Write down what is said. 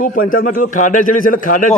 પંચાયતમાં કીધું ખાડે ચડી છે એટલે ખાડે.